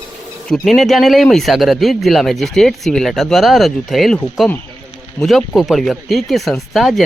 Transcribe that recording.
ચૂંટણીને ધ્યાને લઈ મહીસાગર અધિક જિલ્લા મેજિસ્ટ્રેટ સિવિલ અટા દ્વારા રજૂ થયેલ હુકમ મુજબ કોઈપણ વ્યક્તિ કે સંસ્થા.